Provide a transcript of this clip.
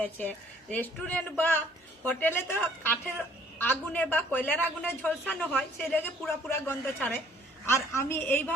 গেছে। রেস্টুরেন্ট বা হোটেলে তো কাঠের আগুনে বা কয়লার আগুনে ঝলসানো হয়, সেটাকে পুরা পুরা গন্ধ ছাড়ে। আর আমি এইভাবে।